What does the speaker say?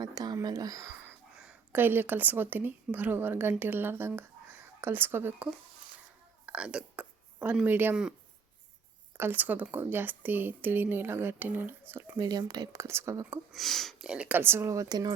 ಮತ್ತು ಆಮೇಲೆ ಕೈಲೇ ಕಲ್ಸ್ಕೊತೀನಿ, ಬರೋಬ್ಬರ ಗಂಟು ಇರ್ಲಾರ್ದಂಗೆ ಕಲ್ಸ್ಕೋಬೇಕು. ಅದಕ್ಕೆ ಒಂದು ಮೀಡಿಯಮ್ ಕಲ್ಸ್ಕೋಬೇಕು, ಜಾಸ್ತಿ ತಿಳಿನೂ ಇಲ್ಲ ಗಟ್ಟಿನೂ ಇಲ್ಲ, ಸ್ವಲ್ಪ ಮೀಡಿಯಮ್ ಟೈಪ್ ಕಲ್ಸ್ಕೋಬೇಕು. ಇಲ್ಲಿ ಕಲ್ಸ್ಕೊತೀನಿ ನೋಡಿ.